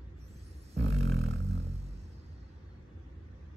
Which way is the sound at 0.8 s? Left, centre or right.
Right.